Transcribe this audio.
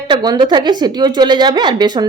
একটা গন্ধ থাকে সেটিও চলে যাবে আর বেসন।